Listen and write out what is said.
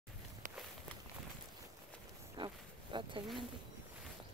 Bare tage den.